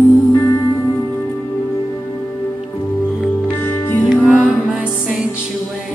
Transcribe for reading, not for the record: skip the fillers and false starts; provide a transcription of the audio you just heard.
You are my sanctuary.